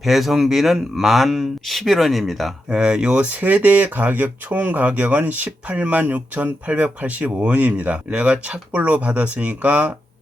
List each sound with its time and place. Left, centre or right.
0.0 s speech: centre
2.6 s speech: centre
3.4 s speech: right